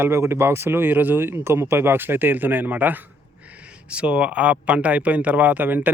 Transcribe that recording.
41 బాక్సులు, ఈరోజు ఇంకో 30 బాక్సులు అయితే వెళ్తున్నాయి అనమాట. సో ఆ పంట అయిపోయిన తర్వాత వెంటనే.